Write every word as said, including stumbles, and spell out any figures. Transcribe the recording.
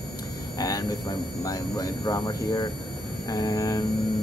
And with my, my, my drummer here, and.